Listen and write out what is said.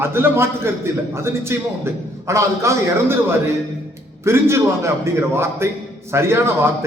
அதுல மாற்று கருத்து இல்லை, அது நிச்சயமா உண்டு. ஆனா அதுக்காக இறந்துருவாரு, பிரிஞ்சிருவாங்க அப்படிங்கிற வார்த்தை சரியான வார்த்தை.